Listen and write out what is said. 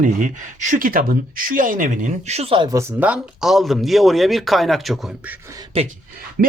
Şu kitabın, şu yayın evinin şu sayfasından aldım diye oraya bir kaynakça koymuş. Peki.